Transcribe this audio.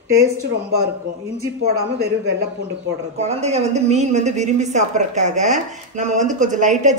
Taste ரொம்ப இருக்கும். இஞ்சி போடாமல் வெறும் வெள்ளை பூண்டு போடுறது. குழந்தைங்க வந்து மீன் வந்து விரும்பி சாப்பிட்றதுக்காக நம்ம வந்து கொஞ்சம் லைட்டாக.